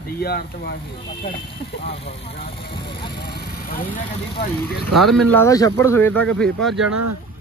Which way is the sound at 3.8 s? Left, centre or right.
Left.